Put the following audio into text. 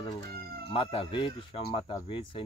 Mata Verde, chama Mata Verde, isso aí.